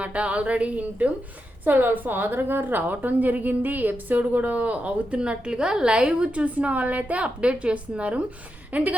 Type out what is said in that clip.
Already hint. So వాళ్ళ father గారు రావటం జరిగింది. ఎపిసోడ్ కూడా అవుతున్నట్లుగా లైవ్ చూసిన వాళ్ళైతే అప్డేట్ చేస్తున్నారు. ఎందుకంటే.